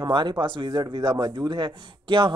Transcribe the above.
हमारे पास visit visa मौजूद है, क्या?